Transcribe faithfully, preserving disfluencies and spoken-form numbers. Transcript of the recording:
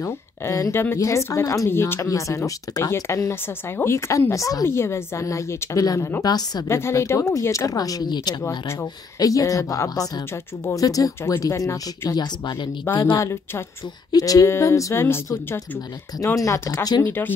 እንደምታዩት በጣም እየጨመረ ነው፣ እየቀነሰ ሳይሆን በጣም እየበዛና እየጨመረ ነው። በተለይ ደግሞ ጭራሽ እየጨመረ እየተባባሰ በአባቶቻችሁ፣ ፍትህ በወንድሞቻችሁ፣ ወዴት ነሽ በእናቶቻችሁ፣ እያስባለን ይገኛል። በባሎቻችሁ፣ ይቺ በምስሉ ላይ በሚስቶቻችሁ ነውና ጥቃት የሚደርስ።